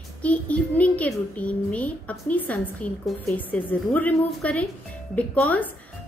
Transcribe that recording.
कि इवनिंग के रूटीन में अपनी सनस्क्रीन को फेस से ज़रूर रिमूव करें, because.